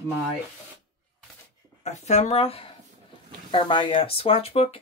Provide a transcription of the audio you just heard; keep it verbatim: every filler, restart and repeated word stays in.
My ephemera, or my uh, swatch book.